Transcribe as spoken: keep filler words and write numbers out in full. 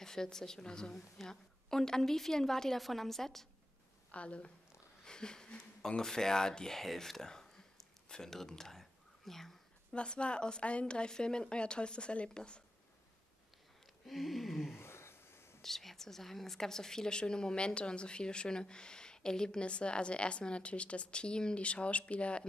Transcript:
vierzig oder so, ja. Und an wie vielen wart ihr davon am Set? Alle. Ungefähr die Hälfte für den dritten Teil. Ja. Was war aus allen drei Filmen euer tollstes Erlebnis? Schwer zu sagen. Es gab so viele schöne Momente und so viele schöne Erlebnisse. Also erstmal natürlich das Team, die Schauspieler.